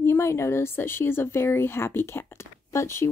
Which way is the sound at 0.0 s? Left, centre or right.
Left.